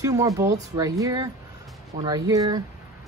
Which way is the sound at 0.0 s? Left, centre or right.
Centre.